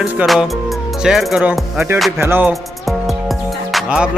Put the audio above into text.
करो, शेयर करो, अटे अटे फैलाओ। आप।